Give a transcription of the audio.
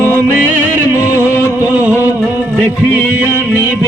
মতো দেখিয়া নিবে।